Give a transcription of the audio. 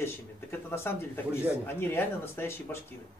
Так это на самом деле так есть. Они реально настоящие башкиры.